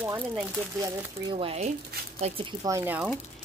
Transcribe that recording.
One and then give the other three away, like to people I know.